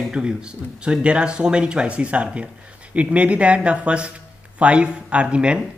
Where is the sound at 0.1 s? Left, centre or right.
Centre.